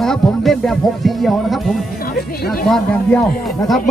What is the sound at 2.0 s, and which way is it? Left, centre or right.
Music, left.